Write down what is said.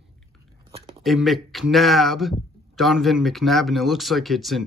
A McNabb, Donovan McNabb, and it looks like it's an